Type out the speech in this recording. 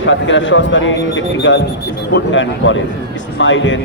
Satkhira সরকারি technical school and college ইসমাইলের।